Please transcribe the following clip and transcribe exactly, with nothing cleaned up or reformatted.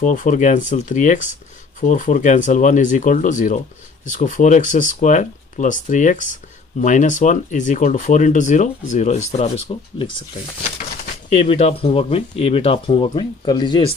Four four cancel three x, four four cancel one is equal to zero. इसको four x square plus three x minus one is equal to four into zero zero, इस तरह आप इसको लिख सकते हैं। ये बेटा आप होमवर्क में ये बेटा आप होमवर्क में कर लीजिए। इस।